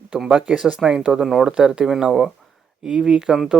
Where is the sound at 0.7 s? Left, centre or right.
Centre.